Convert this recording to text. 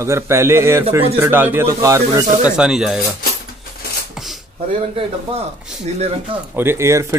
अगर पहले air filter डाल दिया तो कार्बोरेटर कसा नहीं जाएगा। हरे रंग का डब्बा, नीले रंग का। और ये एयर।